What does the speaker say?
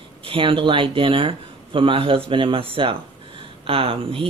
Candlelight dinner for my husband and myself. He